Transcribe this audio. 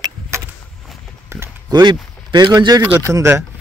거의 100원짜리 같은데.